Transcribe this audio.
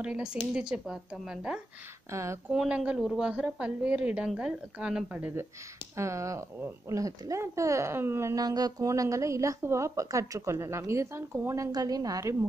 முறையில் சிந்திச்சு பார்த்தோம்னா கோணங்கள் உருவாகிற பல்வேறு இடங்கள் காணப்படுது உலகத்தில். இப்போ நாங்கள் கோணங்களை இலகுவாக கற்றுக்கொள்ளலாம். இதுதான் கோணங்களின் அறிமுகம்.